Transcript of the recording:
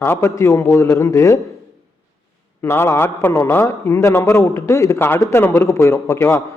49லேருந்து 4 add பண்ணோன்னா இந்த நம்பரை விட்டுட்டு இதுக்கு அடுத்த நம்பருக்கு போயிடும். ஓகேவா?